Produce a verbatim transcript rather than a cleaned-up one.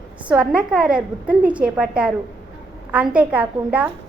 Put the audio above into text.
స్వర్ణకార వృత్తుల్ని చేపట్టారు. అంతేకాకుండా.